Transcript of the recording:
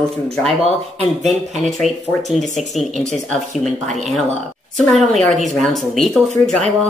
Through drywall and then penetrate 14 to 16 inches of human body analog. So not only are these rounds lethal through drywall,